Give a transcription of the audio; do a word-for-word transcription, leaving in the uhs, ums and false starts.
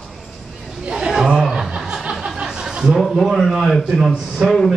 Ah. Lorna and I have been on so many.